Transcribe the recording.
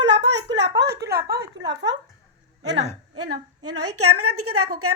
লাফাও, একটু লাফাও, একটু লাফাও, একটু লাফাও। এ নাও, এ নাও, এ নাও, এই ক্যামেরার দিকে দেখো।